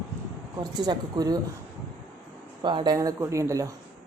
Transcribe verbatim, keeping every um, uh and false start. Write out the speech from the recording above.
കുറച്ച് ചക്കക്കുരു പാടങ്ങനെ കൊടിയുണ്ടല്ലോ.